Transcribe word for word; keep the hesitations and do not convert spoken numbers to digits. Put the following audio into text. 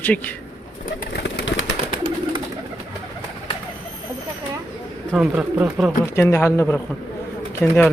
Çek. Tamam, bırak bırak bırak bırak, kendi haline bırak onu. Kendi haline.